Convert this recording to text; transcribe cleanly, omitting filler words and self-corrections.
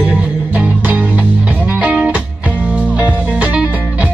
(no speech)